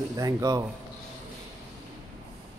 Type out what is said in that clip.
Van Gogh.